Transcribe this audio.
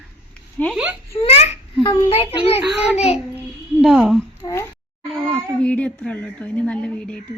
ഉണ്ടോ? ഹലോ, അപ്പോൾ വീഡിയോ എത്ര ഉള്ളൂ കേട്ടോ. ഇനി നല്ല വീഡിയോ ആയിട്ട്.